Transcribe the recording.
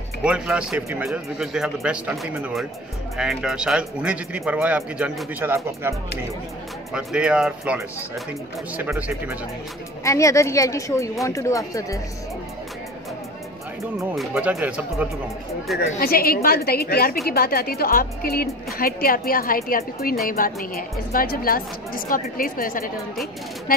World class safety measures because they have the best stunt team in the world and शायद उन्हें जितनी परवाह है आपकी जान की उतनी शायद आपको अपने आप नहीं होगी, but they are flawless. I think उससे better safety measures नहीं हो सकते। Any other reality show you want to do after this? I don't know, बचा क्या है, सब तो कर चुका हूँ। अच्छा, एक बात बताइए, टीआरपी की बात आती है तो आपके लिए हाई टीआरपी या हाई टीआरपी कोई नई बात नहीं है। इस बार जब लास्ट जिसको आप रिप्लेस करें सारे थे।